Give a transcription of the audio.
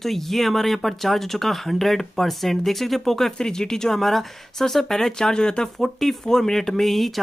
तो ये हमारे यहाँ पर चार्ज हो चुका 100%। देख सकते हो पोको F3 GT जो हमारा सबसे पहले चार्ज हो जाता है 44 मिनट में ही।